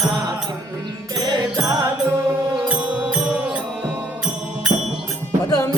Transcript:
నాకుంటే చాలు. పదం.